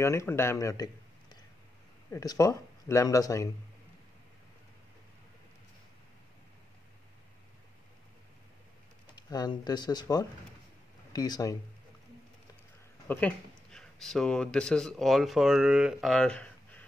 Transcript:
Or diamniotic. It is for lambda sign. And this is for T sign. Okay, so this is all for our